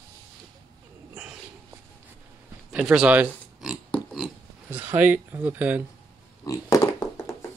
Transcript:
Pen for size. The height of the pen.